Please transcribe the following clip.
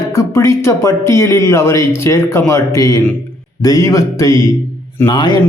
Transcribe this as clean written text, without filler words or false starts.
எனக்கு பிடித்த பட்டியலில் அவரை சேர்க்க மாட்டேன். தெய்வத்தை நாயன்.